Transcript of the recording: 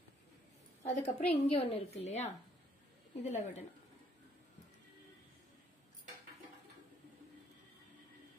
அதுக்கப்புறம் இங்க ஒன்று இருக்கு இல்லையா, இதுல விடணும்.